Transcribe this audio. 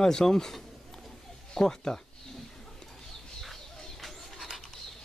Nós vamos cortar.